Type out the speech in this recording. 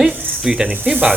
వీటన్నిటిని బాగా.